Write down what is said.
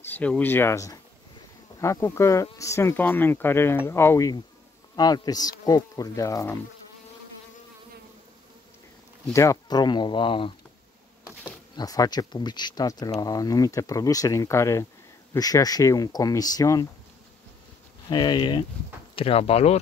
Se uzează. Acum că sunt oameni care au alte scopuri de a promova, de a face publicitate la anumite produse din care își ia și ei un comision, aia e treaba lor.